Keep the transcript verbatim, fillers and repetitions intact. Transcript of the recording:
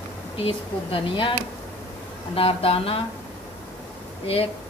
Teaspoon धनिया, अनारदाना एक।